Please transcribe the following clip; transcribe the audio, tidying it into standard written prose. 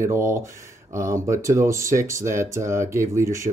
It all. But to those six that gave leadership.